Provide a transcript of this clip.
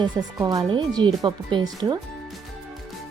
వేసేసుకోవాలి జీడిపప్పు పేస్టు.